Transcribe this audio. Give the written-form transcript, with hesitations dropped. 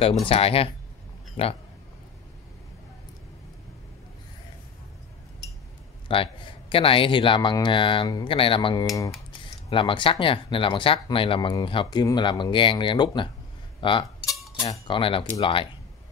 Từ mình xài ha. Đó. Đây, cái này thì là bằng cái này là bằng sắt nha, này là bằng sắt, này là bằng hợp kim, là bằng gang đúc nè. Đó nha, còn này là kim loại.